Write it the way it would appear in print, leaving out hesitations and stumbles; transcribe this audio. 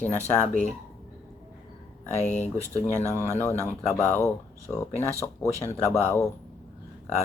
Sinasabi ay gusto niya ng trabaho. So pinasok po siyang trabaho.